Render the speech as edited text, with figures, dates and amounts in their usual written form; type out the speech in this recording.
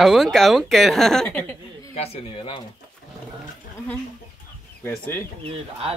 Aún queda. Casi nivelamos. Pues sí.